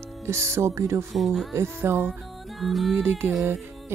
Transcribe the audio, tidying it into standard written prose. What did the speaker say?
It's so beautiful. It felt really good.